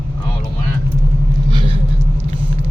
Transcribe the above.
เอาลงมา